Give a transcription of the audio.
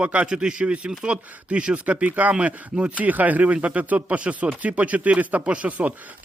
Поки що 1800, 1000 з копійками, ну ці хай гривень по 500, по 600, ці по 400, по 600.